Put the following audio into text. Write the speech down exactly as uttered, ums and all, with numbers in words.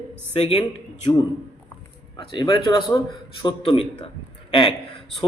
Second June. আচ্ছা, এবারে চলে আসো সত্য মিথ্যা। এক।